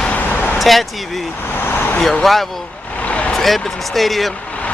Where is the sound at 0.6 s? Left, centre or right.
Centre.